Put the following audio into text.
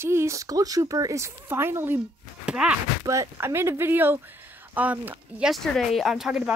See, Skulltrooper is finally back, but I made a video yesterday. I'm talking about